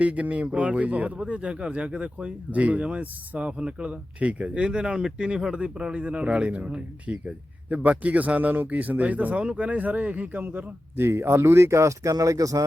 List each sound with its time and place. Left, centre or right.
0.0 s a man's voice: right
9.4 s speech: centre; by 12.4 s right